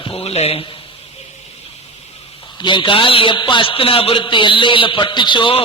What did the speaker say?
போல. என் கால் எப்ப அஸ்தினாபுரத்து எல்லையில பட்டுச்சோ